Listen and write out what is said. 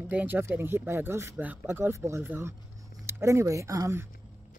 In danger of getting hit by a golf ball though. But anyway,